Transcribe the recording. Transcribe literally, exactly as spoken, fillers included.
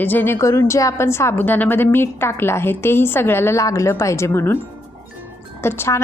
जेणेकरून जे आपण साबुदाण्यामध्ये मीठ टाकलं आहे तेही सगळ्याला लागलं पाहिजे म्हणून. तर छान.